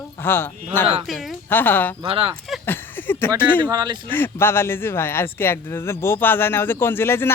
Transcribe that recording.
হ্যাঁ, নাটক। হ্যাঁ। ভাড়া কয় টাকা দিয়ে ভাড়া লিছিলেন? বাবা লিজি ভাই, আজকে একদিন বউ পাওয়া যায় না, ওই যে কোন জেলায় যে।